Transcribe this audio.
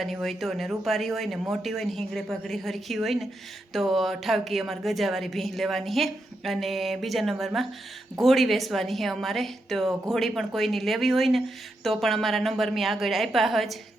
હોય તો ને રૂપારી હોય ને મોટી હોય ને હિંગડે પગડે હરખી હોય ને તો ઠાવકી અમારે ગજાવાળી ભીં લેવાની હે. અને બીજા નંબરમાં ઘોડી વેચવાની હે અમારે, તો ઘોડી પણ કોઈની લેવી હોય ને તો પણ અમારા નંબર મેં આગળ આપ્યા જ.